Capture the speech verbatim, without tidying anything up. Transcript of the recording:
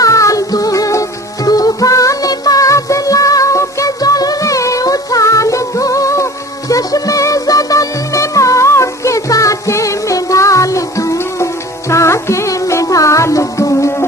दूं, तूफान बादलों के जुल्मे उछाल दूं, चश्मे ज़दन में मौत के सांचे में ढाल दूं, सांचे में ढाल दूं।